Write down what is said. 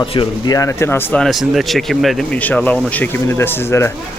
Anlatıyorum. Diyanet'in hastanesinde çekimledim. İnşallah onun çekimini de sizlere